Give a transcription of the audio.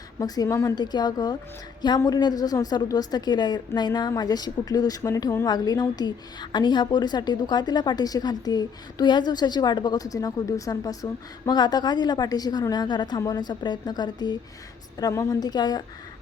मग सीमा म्हणते की अगं, ह्या मुलीने तुझा संसार उद्ध्वस्त केला आहे. नैना माझ्याशी कुठली दुश्मनी ठेवून वागली नव्हती आणि ह्या पोरीसाठी तू का तिला पाठीशी घालते? तू ह्याच दिवसाची वाट बघत होती ना खूप दिवसांपासून, मग आता का तिला पाठीशी घालून ह्या घरात थांबवण्याचा प्रयत्न करते? रमा म्हणते की.